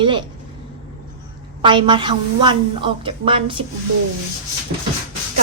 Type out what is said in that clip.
แหละ ไปมาทั้งวันออกจากบ้าน10 โมง